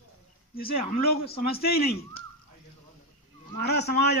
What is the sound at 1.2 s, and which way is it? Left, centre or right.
Speech, left.